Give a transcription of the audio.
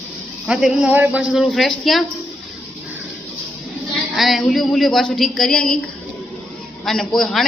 મથે room વરે પાછું થોડું ફ્રેશ થયા અને હુલિયો બુલિયો પાછું ઠીક કર્યા કંઈક. અને પોઈ હાણે.